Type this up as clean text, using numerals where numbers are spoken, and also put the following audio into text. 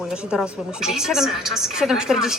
I dorosły musi być 7, 7,40.